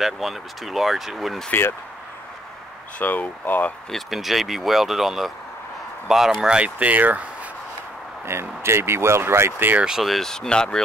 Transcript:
That one that was too large, it wouldn't fit. So it's been JB welded on the bottom right there and JB welded right there, so there's not really